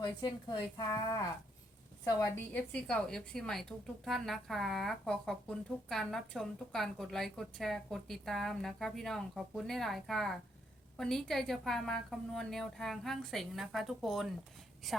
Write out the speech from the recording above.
วยเช่นเคยค่ะ สวัสดี FC เก่า FC ใหม่ทุกท่านนะคะ ขอขอบคุณทุกการรับชมทุกการกดไลค์กดแชร์กดติดตามนะคะ พี่น้องขอบคุณได้หลายค่ะ วันนี้ใจจะพามาคำนวณแนวทางห้างเสงนะคะ ทุกคน